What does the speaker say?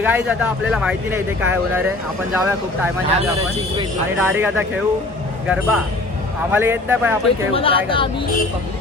Guys, आता आपल्याला माहिती नाही ते काय होणार आहे. आपण जाऊया, खूप टायमाने आलो आपण आणि डायरेक्ट आता खेळू गरबा. आम्हाला येत नाही, पण आपण खेळू, try करू. आम्ही.